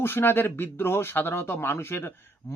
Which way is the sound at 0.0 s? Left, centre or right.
Left.